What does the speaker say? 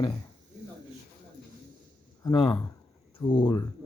하나, 둘.